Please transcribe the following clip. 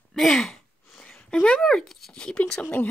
I remember keeping something.